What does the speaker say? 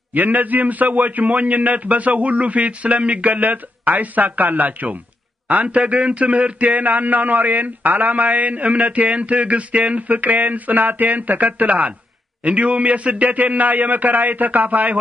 የእነዚህም ሰዎች ሞኝነት በሰው ሁሉ ፊት ስለሚገለጥ አይሳካላቸውም። አንተ ግን ትምህርቴን፣ አኗኗሬን፣ ዓላማዬን፣ እምነቴን፣ ትዕግስቴን፣ ፍቅሬን፣ ጽናቴን ተከትለሃል። እንዲሁም የስደቴና የመከራዬ ተካፋይ።